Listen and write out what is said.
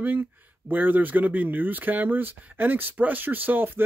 Where there's going to be news cameras, and express yourself.